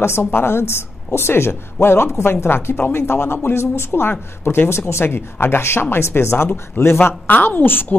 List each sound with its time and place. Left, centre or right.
0.0 s a woman's voice: left
4.6 s a woman's voice: left
7.2 s a woman's voice: left